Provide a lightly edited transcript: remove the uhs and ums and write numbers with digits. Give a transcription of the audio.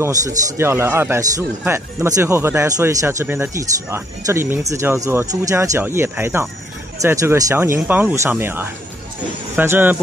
共是吃掉了215块。那么最后和大家说一下这边的地址啊，这里名字叫做朱家角夜排档，在这个祥宁帮路上面啊。反正不。